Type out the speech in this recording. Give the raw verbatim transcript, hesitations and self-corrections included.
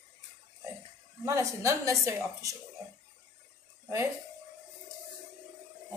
Right? Not necessarily, not necessarily up the shoulder, right?